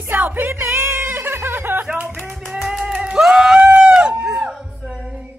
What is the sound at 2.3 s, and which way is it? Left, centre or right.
Music, centre.